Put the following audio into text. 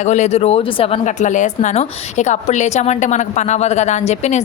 లేదు, రోజు 7కి అట్లా లేస్తున్నాను. ఇక అప్పుడు లేచామంటే మనకు పని అవ్వదు కదా అని చెప్పి నేను.